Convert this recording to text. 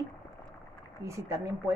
Y si también pueden.